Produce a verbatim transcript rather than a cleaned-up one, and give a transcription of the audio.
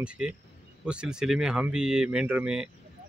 के उस सिलसिले में हम भी ये मेंढर में।